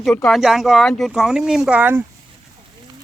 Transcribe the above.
จุดก่อนยางก่อน จุดของนิ่มๆก่อน